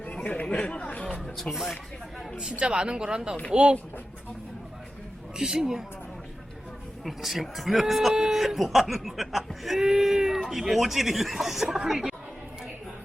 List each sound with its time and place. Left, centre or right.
0.0 s chatter: left
0.4 s speech: left
0.7 s speech: left
1.5 s speech: centre
2.4 s speech: right
5.4 s speech: centre
7.0 s speech: centre